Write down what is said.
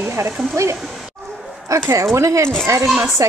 You how to complete it. Okay, I went ahead and added my second.